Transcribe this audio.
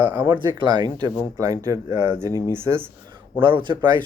আমার যে ক্লায়েন্ট এবং ক্লায়েন্টের যিনি মিসেস, ওনার হচ্ছে প্রায়